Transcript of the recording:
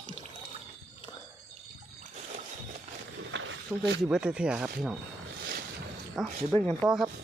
สงสัยสิเบิดแท้ๆครับพี่น้อง เอาไปเบิ่งกันต่อครับ